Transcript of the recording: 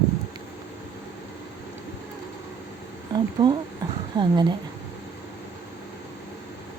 അപ്പോൾ അങ്ങനെ.